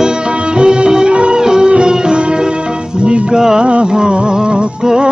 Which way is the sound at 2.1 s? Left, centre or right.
Right.